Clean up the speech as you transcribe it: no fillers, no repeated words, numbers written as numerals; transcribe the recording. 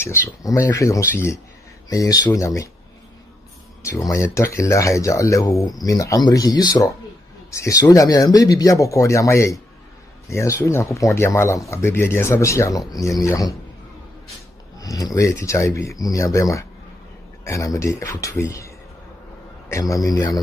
So momma yɛnhwɛ yɛn ho so yie na yɛnsuro Nyame. Nti waman yattaqillaha yaj'al lahu min amrihi yusra. Sɛ yɛsuro Nyame a, ɛmbɛyɛ biribi abɔkɔɔ de ama yɛn. Na yɛnsuro Nyankopɔn de ama alam abɛ bi deɛ nsa bɛhyɛ ano na yɛnu yɛn ho. Wei yɛ teacher bi, mu nua bɛrima, ɛna mede afotuo yi ɛma me nuanom.